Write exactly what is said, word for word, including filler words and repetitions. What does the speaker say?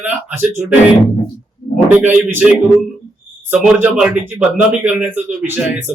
असे छोटे मोठे काही विषय करून समोरच्या पार्टीची बदनामी करण्याचा जो विषय आहे.